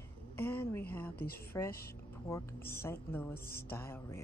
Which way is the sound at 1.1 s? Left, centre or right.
Left.